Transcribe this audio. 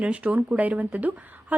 Stone ಕೂಡ ಇರುವಂಥದ್ದು.